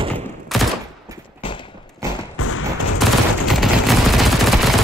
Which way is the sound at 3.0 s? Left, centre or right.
Centre.